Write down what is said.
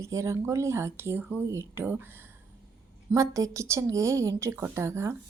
ರಂಗೋಲಿ ಹಾಕಿ ಹೂ ಇಟ್ಟು ಮತ್ತು ಕಿಚನ್ಗೆ ಎಂಟ್ರಿ ಕೊಟ್ಟಾಗ.